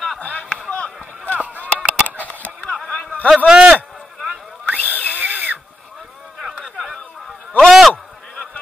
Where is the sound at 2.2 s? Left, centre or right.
Left.